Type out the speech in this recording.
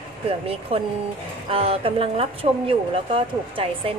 เผื่อมีคน กำลังรับชมอยู่แล้วก็ถูกใจเส้น